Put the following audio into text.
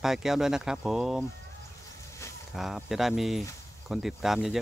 พลายแก้วด้วยนะครับผม ครับจะได้มีคนติดตามเยอะๆ